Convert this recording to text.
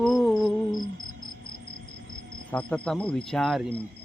సతతము విచారింపు.